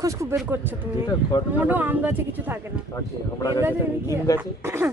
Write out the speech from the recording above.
খুব বের করছো তুমি। মোটেও আম গাছে কিছু থাকে না। থাকে, আমরা গাছে থাকে, নিম গাছে।